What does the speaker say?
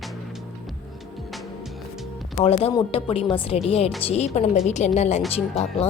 அவ்வளோதான், முட்டை பொடி மாஸ் ரெடி ஆகிடுச்சி. இப்போ நம்ம வீட்டில் என்ன லஞ்சுன்னு பார்க்கலாம்.